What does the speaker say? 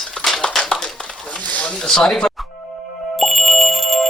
Sorry.